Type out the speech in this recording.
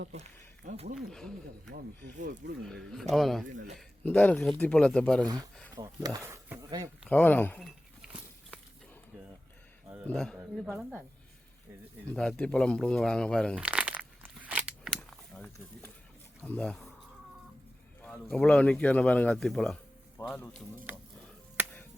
கவனம். இந்த இருக்கு அத்திப்பழத்தை பாருங்க. இந்தா. கவனம். இந்த இது பழம் தான். இந்த அத்திப்பழம் பிடுங்குறாங்க பாருங்க. அந்த எவ்வளோ நிற்கிறன்னு பாருங்க அத்திப்பழம். பால் ஊற்றுங்க.